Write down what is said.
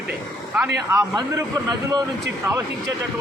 కానీ ఆ మందిరపు నదిలో నుంచి ప్రవహించేటటువంటి.